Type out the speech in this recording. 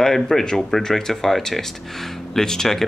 Diode bridge or bridge rectifier test. Let's check it.